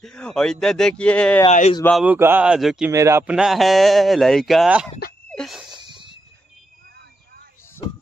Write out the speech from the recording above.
और इधर देखिए आयुष बाबू का, जो कि मेरा अपना है लड़का।